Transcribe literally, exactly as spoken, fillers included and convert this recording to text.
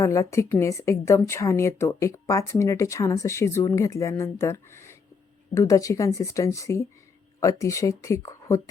Thickness एकदम छान येतो. एक पाच मिनिटे छान असं शिजवून घेतल्यानंतर दुधाची कन्सिस्टन्सी अतिशय थिक होते.